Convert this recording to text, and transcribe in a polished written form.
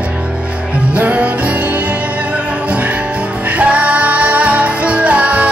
I've learned to live half a life.